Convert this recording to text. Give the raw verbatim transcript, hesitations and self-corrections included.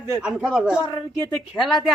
আমি খেলবার যাই। তোর কি খেলা।